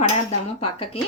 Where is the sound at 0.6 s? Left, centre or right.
Left.